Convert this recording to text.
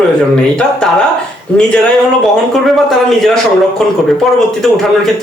প্রয়োজন নেই, এটা তারা নিজেরাই হলো বহন করবে বা তারা নিজেরা সংরক্ষণ করবে, পরবর্তীতে উঠানোর ক্ষেত্রে।